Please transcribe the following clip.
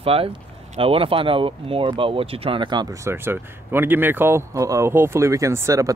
I want to find out more about what you're trying to accomplish, sir. So if you want to give me a call, hopefully we can set up a